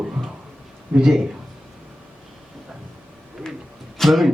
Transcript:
Vijay, Praveen.